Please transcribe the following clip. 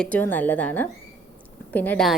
ഏറ്റവും നല്ലതാണ്. പിന്നെ.